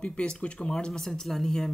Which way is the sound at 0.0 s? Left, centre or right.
Centre.